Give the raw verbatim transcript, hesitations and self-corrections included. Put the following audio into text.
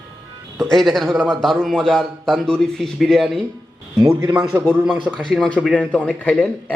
তো এই দেখেন হয়ে গেল আমার দারুণ মজার তান্দুরি ফিশ বিরিয়ানি। মুরগির মাংস, গরুর মাংস, খাসির মাংস বিরিয়ানি তো অনেক খাইলেন।